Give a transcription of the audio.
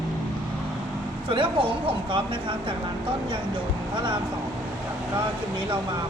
สวัสดีครับผมก๊อฟนะครับจากร้านต้นยางยนต์พระราม2นะครับก็คลิปนี้เรามา